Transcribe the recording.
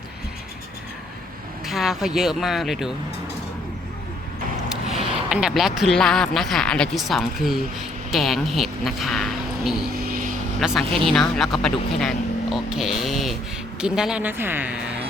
ข้าวเขาเยอะมากเลยดู อันดับแรกคือลาบนะคะ อันดับที่สองคือแกงเห็ดนะคะ นี่ เราสั่งแค่นี้เนาะแล้วก็ปลาดุกแค่นั้น โอเค กินได้แล้วนะคะ